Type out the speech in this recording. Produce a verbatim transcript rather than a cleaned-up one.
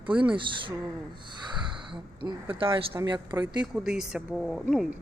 Зупиниш, питаєш там, як пройти кудись, або, ну,